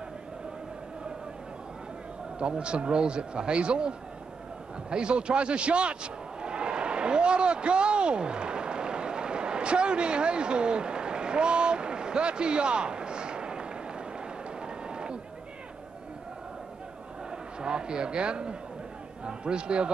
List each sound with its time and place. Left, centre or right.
2.3 s speech: right
4.8 s a sound: right
17.6 s a man's voice: right